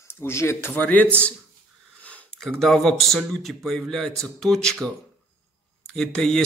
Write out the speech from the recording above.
Уже Творец, когда в абсолюте появляется точка, это и есть.